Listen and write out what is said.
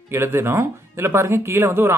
எழுதணும். இதில் பாருங்க, கீழே வந்து ஒரு